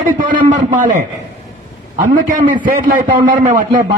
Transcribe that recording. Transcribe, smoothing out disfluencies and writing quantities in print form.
దో number మాలే. అందుకే మీరు సేట్లు అవుతా ఉన్నారు, మేము అట్లే.